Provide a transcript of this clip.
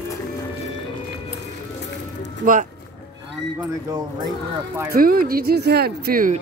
What? I'm going to go right where a fire. Food? You just had food.